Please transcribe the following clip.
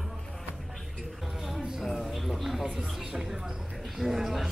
No.